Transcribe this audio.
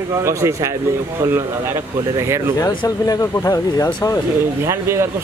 कसै साहेबले यो खोल्न लगाएर खोलेर हेर्नु। झ्याल स्याल बिनाको कोठा हो कि झ्याल छ? झ्याल बेगरको।